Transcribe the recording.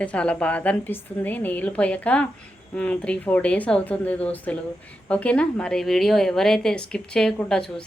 చాలా బాధ అనిపిస్తుంది. నీళ్ళు పోయాక 3-4 డేస్ అవుతుంది దోస్తులు. ఓకేనా? మరి వీడియో ఎవరైతే స్కిప్ చేయకుండా చూసి.